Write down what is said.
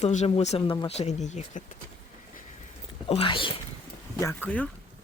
То вже мусимо на машині їхати. Ой, дякую.